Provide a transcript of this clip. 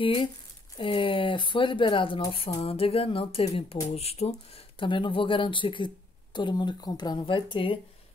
E foi liberado na alfândega, não teve imposto. Também não vou garantir que todo mundo que comprar não vai ter.